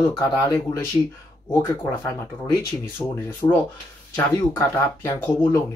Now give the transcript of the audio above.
ကာတာလည်းအခုလက်ရှိ World Cup Qualify မှာတော်တော်လေးအခြေအနေဆိုးနေတယ်ဆိုတော့ဂျာဗီကိုကာတာပြန်ခေါ်ဖို့လုပ်နေ။